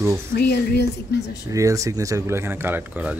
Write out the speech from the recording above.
Proof, real signature, real সিগনেচারগুলো এখানে collect করা।